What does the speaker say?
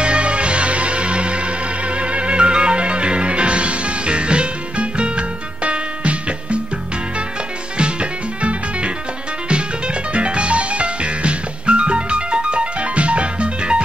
(no speech)